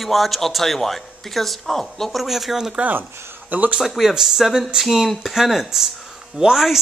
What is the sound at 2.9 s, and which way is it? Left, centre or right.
Speech, right.